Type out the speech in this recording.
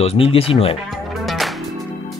2019.